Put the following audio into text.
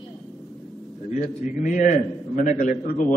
तबीयत ठीक नहीं है तो मैंने कलेक्टर को।